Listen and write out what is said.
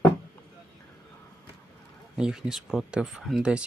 Їхній спротив 10.